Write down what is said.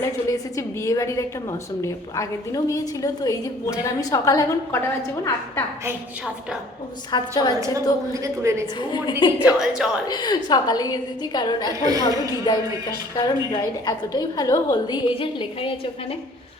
চলে এসেছি বিয়ে বাড়ির একটা মৌসুম নিয়ে। আগের দিনও বিয়ে ছিল, তো এই যে বোনের আমি সকাল এখন কটা বাজছে বোন? 8টা? হ্যাঁ, 7টা। ও, 7টা বাজছে। তো ঘুম থেকে তুলে এনেছি, উঠ দিদি, চল চল। সকালেই এসেছি কারণ এখন হবে বিদায় মেকআপ, কারণ ব্রাইড এতটাই ভালো, হলদি এই যে লেখাই আছে ওখানে।